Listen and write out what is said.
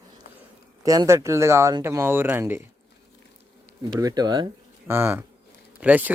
తేనె తొట్టులది కావాలంటే మా ఊరు రండి. ఇప్పుడు పెట్టావా? ఫ్రెష్.